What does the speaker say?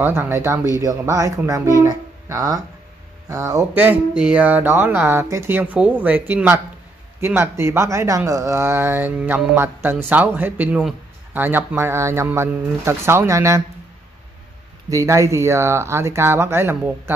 Có thằng này trang bị được, bác ấy không trang bị này. Đó. Ok, thì đó là cái thiên phú về kinh mạch. Kinh mạch thì bác ấy đang ở nhầm mạch tầng 6, hết pin luôn. Nhầm mạch tầng 6 nha anh em. Thì đây thì ATK bác ấy là 1K.